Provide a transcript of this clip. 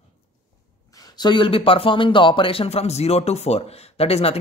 So you will be performing the operation from 0 to 4. That is nothing.